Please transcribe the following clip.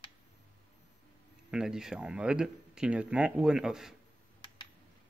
On a différents modes, clignotement ou on-off.